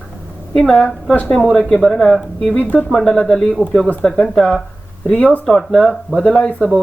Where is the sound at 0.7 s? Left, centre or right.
Left.